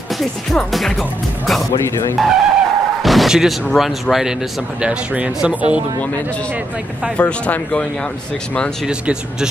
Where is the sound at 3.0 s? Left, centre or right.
Centre.